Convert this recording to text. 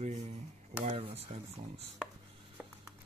Wireless headphones.